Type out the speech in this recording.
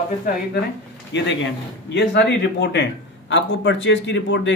वापस से आगे करें, ये देखें, ये सारी रिपोर्टें आपको परचेज की रिपोर्ट।